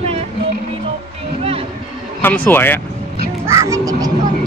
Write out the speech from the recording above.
ทำสวยอ่ะ ว่ามันจะเป็นคน